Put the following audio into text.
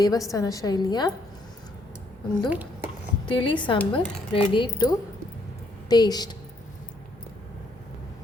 ದೇವಸ್ಥಾನ ಶೈಲಿಯ ಒಂದು ತಿಳಿ ಸಾಂಬಾರು ready to taste.